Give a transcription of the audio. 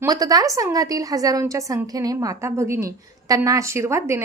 मतदारसंघातील हजारोंच्या संख्येने माता भगिनी त्यांना आशीर्वाद देण्यासाठी.